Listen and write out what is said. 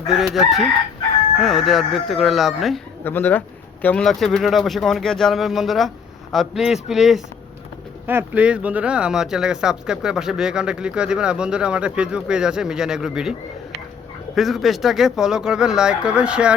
বেরিয়ে যাচ্ছি। হ্যাঁ, ওদের আর ব্যক্ত করে লাভ নেই। তো বন্ধুরা, কেমন লাগছে ভিডিওটা অবশ্যই কমেন্ট করে জানাবেন বন্ধুরা। আর প্লিজ প্লিজ, হ্যাঁ প্লিজ বন্ধুরা, আমার চ্যানেলটাকে সাবস্ক্রাইব করে পাশে বেল আইকনটা ক্লিক করে দেবেন। আর বন্ধুরা, আমার একটা ফেসবুক পেজ আছে মিজান এগ্রো বিডি, ফেসবুক পেজটাকে ফলো করবেন, লাইক করবেন, শেয়ার।